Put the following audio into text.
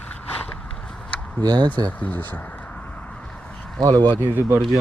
Więcej jak 50. Ale ładnie wybarwione.